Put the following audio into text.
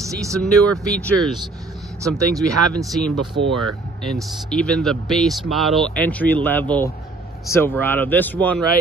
See some newer features, some things we haven't seen before, and even the base model entry level Silverado. This one, right?